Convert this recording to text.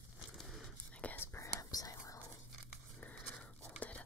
I guess perhaps I will hold it.